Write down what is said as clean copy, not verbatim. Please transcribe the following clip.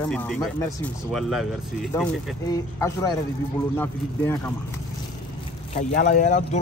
Merci. Wallahi, merci. Donc Asura yɛrɛ de b'i bolo nafigidenya kama. Ka yaala yaala dɔrɔn.